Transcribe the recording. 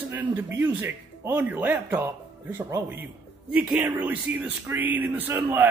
Listening to music on your laptop, there's something wrong with you. You can't really see the screen in the sunlight.